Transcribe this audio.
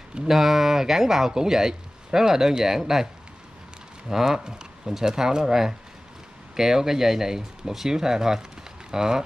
Gắn vào cũng vậy, rất là đơn giản. Đây. Đó, mình sẽ tháo nó ra, kéo cái dây này một xíu ra thôi. Đó.